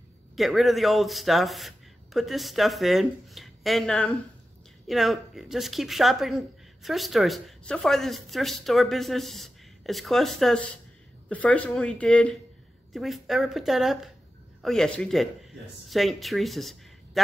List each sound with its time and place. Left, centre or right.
0.4 s speech: centre